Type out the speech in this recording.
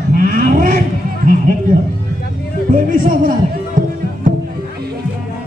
Arek, arek ya. Kowe iso ora?